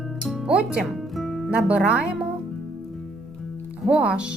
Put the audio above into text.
Потім набираємо гуаш.